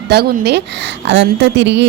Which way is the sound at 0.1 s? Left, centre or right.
Right.